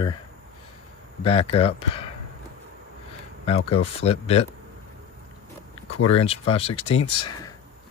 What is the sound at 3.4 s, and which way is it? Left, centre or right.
Speech, centre.